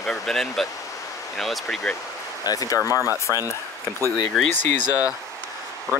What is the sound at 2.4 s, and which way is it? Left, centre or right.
Speech, left.